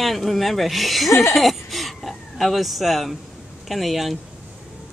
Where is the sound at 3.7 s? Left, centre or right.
Centre.